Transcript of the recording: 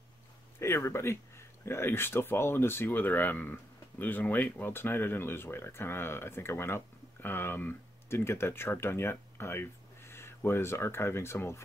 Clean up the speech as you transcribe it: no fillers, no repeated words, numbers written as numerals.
Hey everybody. Yeah, you're still following to see whether I'm losing weight. Well, tonight I didn't lose weight. I think I went up. Didn't get that chart done yet. I was archiving some old